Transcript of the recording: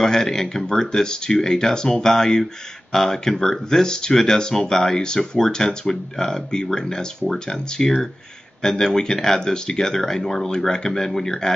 Ahead and convert this to a decimal value, convert this to a decimal value, so 4 tenths would be written as 4 tenths here, and then we can add those together. I normally recommend when you're